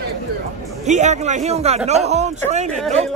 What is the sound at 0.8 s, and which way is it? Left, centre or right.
A man's voice, centre.